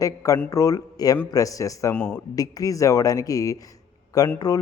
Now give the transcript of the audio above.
Control M press చేస్తాము. Decrease అవ్వడానికి control.